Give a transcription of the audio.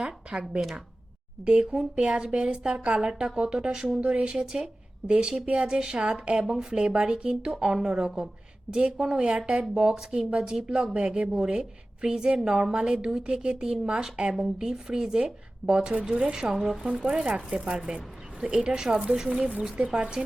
আর থাকবে না। দেখুন পেঁয়াজ বেরেস্তার কালারটা কতটা সুন্দর এসেছে। দেশি পেঁয়াজের স্বাদ এবং ফ্লেভারই কিন্তু অন্যরকম। যে কোনো এয়ারটাইট বক্স কিংবা জিপলক ব্যাগে ভরে ফ্রিজের নর্মালে 2 থেকে 3 মাস এবং ডিপ ফ্রিজে বছর জুড়ে সংরক্ষণ করে রাখতে পারবেন। তো এটা শব্দ শুনে বুঝতে পারছেন।